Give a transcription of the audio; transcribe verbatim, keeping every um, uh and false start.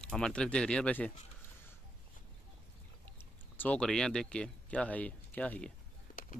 हमारी तरफ देख रही है, वैसे चौंक रही है देख के, क्या है ये, क्या है ये।